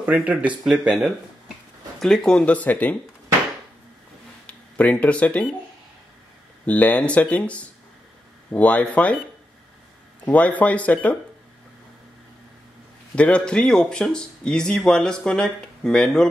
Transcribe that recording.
Printer display panel, click on the setting, printer setting, LAN settings, Wi-Fi, Wi-Fi setup. There are three options: Easy Wireless Connect, Manual